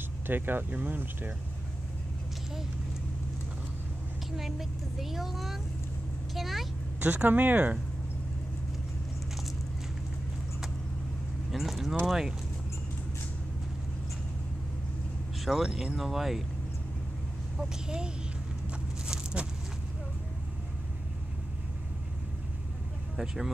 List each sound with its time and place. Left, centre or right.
0.3 s speech: right
4.4 s speech: centre
6.3 s vehicle: centre
7.0 s speech: right
11.5 s speech: centre
15.4 s speech: centre
17.6 s speech: centre
23.1 s speech: centre